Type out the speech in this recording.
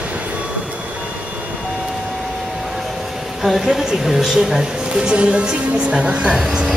הרכבת לבאר שבע תצא מרציף מספר 1.